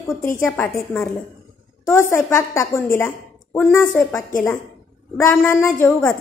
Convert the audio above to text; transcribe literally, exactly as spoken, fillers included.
कुत्रीच्या पाठीत मारलं. तो स्वयंपाक टाकून दिला. पुन्हा स्वयंपाक केला. ब्राह्मणांना जेवू घातलं.